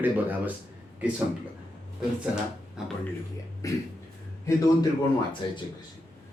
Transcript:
बघावंस की संपलं. तर चला आपण लिहूया. हे दोन त्रिकोण वाचायचे कसे?